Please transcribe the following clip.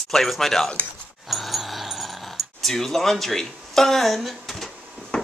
Play with my dog. Do laundry. Fun!